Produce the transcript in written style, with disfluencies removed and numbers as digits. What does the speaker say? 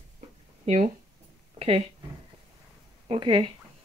หิว โอเค โอเค